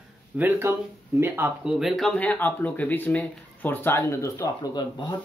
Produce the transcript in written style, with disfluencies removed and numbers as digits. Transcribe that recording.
Welcome में आपको welcome है आप लोग के बीच में फॉरसाज में। दोस्तों आप लोग का बहुत।